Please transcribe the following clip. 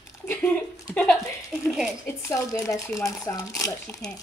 Okay. It's so good that she wants some, but she can't.